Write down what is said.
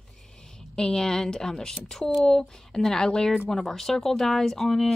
And there's some tulle, and then I layered one of our circle dies on it.